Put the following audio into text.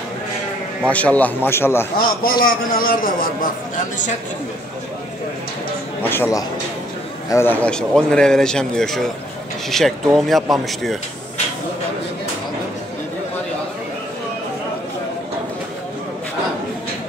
Maşallah maşallah. Ha bal ağınalar da var bak. 50'şer kilo. Maşallah. Evet arkadaşlar 10 liraya vereceğim diyor şu şişek doğum yapmamış diyor.